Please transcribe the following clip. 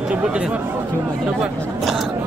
Coba.